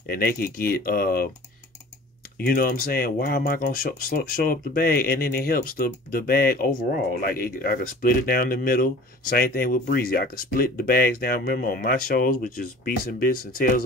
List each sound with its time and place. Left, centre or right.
0.1 s speech: left
2.3 s speech: left